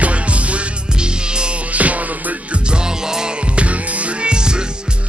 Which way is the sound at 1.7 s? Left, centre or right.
Right.